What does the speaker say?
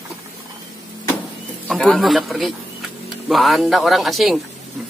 Sekarang Ampun, Anda pergi. Anda orang asing.